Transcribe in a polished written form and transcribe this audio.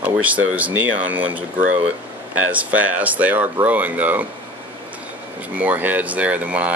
I wish those neon ones would grow as fast. They are growing though. There's more heads there than when I